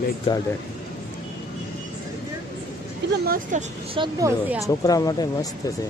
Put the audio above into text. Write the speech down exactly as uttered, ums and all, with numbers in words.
Lake garden. કેટલું મસ્ત સગડોળ છે આ. છોકરા માટે મસ્ત છે.